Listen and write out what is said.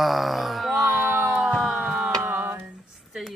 와. 진짜.